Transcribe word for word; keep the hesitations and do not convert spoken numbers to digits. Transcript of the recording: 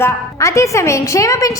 അതേസമയം ക്ഷേമ പെൻഷൻ.